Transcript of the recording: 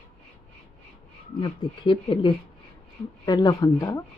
अब देखिए पहला फंदा।